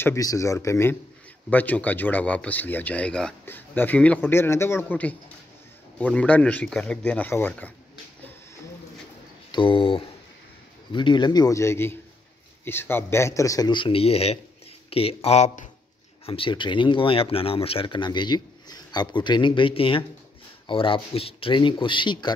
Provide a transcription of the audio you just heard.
26,000 रुपये में बच्चों का जोड़ा वापस लिया जाएगा। دا فیمیل خو ډېره نه ده وړکوټې، ورمړه نشي کر لږ دینا خبر کا۔ تو ویڈیو لمبی ہو جائے گی۔ اس کا بہتر سلوشن یہ ہے کہ آپ ہم سے ٹریننگ منگوائیں، اپنا نام اور شہر کا نام بھیجیے، آپ کو ٹریننگ بھیجتے ہیں اور آپ اس ٹریننگ کو سیکھ کر۔